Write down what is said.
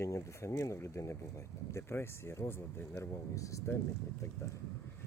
Дофаміну в людини бувають там депресії, розлади нервової системи і так далі.